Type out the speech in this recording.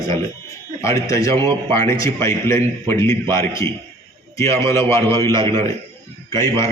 झालं आणि त्याच्यामुळं पाण्याची पाईपलाईन पडली बारकी, ती आम्हाला वाढवावी लागणार आहे. काही भाग.